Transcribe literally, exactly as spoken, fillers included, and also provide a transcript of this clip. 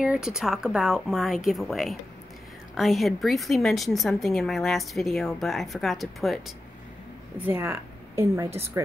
Here to talk about my giveaway. I had briefly mentioned something in my last video, but I forgot to put that in my description.